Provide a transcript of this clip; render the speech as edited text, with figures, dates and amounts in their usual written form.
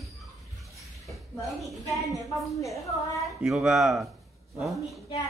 Mở miệng ra nửa bông nửa hoa. 이거가 어? Mở miệng ra.